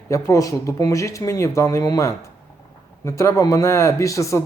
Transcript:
Я прошу, допоможіть мені в даний момент. Не треба мене більше садити.